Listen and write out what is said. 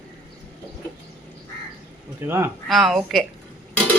ஓகேவா? ஆ, ஓகே.